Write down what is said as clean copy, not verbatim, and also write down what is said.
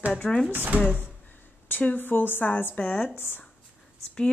Bedrooms with two full-size beds. It's beautiful.